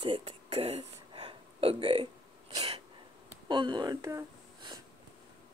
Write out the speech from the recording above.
It, because okay. One more time.